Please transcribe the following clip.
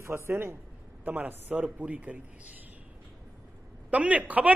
હશે ને તમારા સર પૂરી કરી દઈશ. તમને ખબર.